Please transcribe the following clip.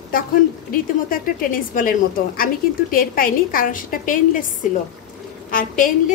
তখন রীতিমতো একটা টেনিস বলের মতো। আমি কিন্তু টের পাইনি, কারণ সেটা পেইনলেস ছিল। আর পেইনলেস।